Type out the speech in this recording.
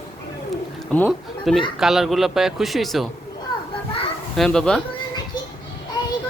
আম্মু, তুমি কালারগুলো পায়ে খুশি হয়েছো? হ্যাঁ বাবা।